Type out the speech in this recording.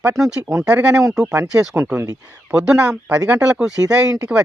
అప్పటి నుంచి ఒంటరిగానే ఉంటూ పని చేసుకుంటుంది. పొద్దున 10 గంటలకు సీతయ్య ఇంటికి.